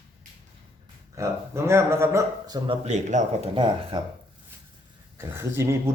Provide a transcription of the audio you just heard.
ครับงามๆนะครับเนาะสำหรับเลขลาวพัฒนาครับ ก็คือสิมีผู้